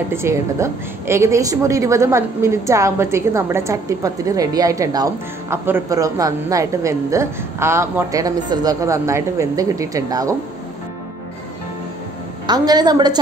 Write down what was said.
ചെയ്യേണ്ടത്. ഏകദേശം ഒരു 20 മിനിറ്റ് ആകുമ്പോഴത്തേക്ക് നമ്മുടെ ചട്ടിപ്പത്തിരി റെഡി ആയിട്ടുണ്ടാവും. അപ്പുറം ഇപ്പുറവും നന്നായിട്ട് വെന്ത് ആ മുട്ടയുടെ മിശ്രിതമൊക്കെ നന്നായിട്ട് വെന്ത് കിട്ടിയിട്ടുണ്ടാകും. അങ്ങനെ നമ്മുടെ